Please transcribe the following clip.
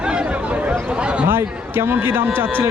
ভাই কেমন কি দাম চাচ্ছিলেন?